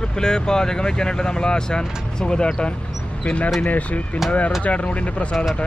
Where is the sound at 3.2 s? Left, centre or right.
Left.